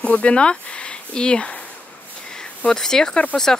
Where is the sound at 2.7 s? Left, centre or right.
Centre.